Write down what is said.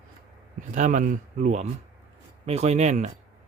ถ้ามันหลวม ไม่ค่อยแน่นอ่ะ